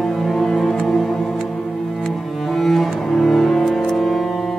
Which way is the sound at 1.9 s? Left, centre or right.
Centre.